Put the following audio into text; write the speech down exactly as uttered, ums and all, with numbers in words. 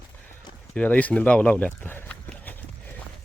त्याला इसनीला दावं लावले आता.